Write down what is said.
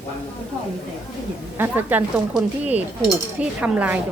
อัศจรรย์ตรงคนที่ผูกที่ทำลาย